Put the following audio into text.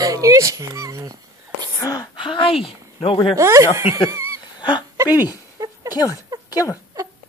Hi. No, over here. No. Baby. Kaylin. Kaylin.